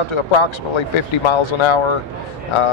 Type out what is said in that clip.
To approximately 50 miles an hour.